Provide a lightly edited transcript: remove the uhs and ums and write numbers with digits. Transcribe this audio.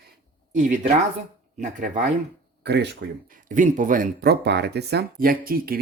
І відразу накриваємо кришкою. Він повинен пропаритися. Як тільки